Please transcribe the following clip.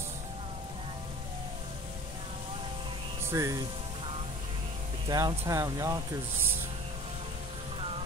See, the downtown Yonkers.